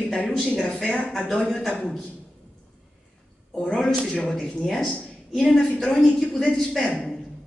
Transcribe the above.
Ιταλού συγγραφέα Αντώνιο Ταμπούκι. Ο ρόλος της λογοτεχνίας είναι να φυτρώνει εκεί που δεν τις παίρνουν.